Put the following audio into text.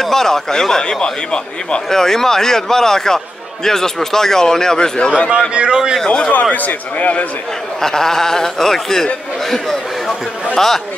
Maraka, jel da? Ima. Evo, ima 1000 maraka, jest da smo slagali, ali nema veze, jel da? Ima mirovinu. U 2 mjeseca, nema veze. Okej. A?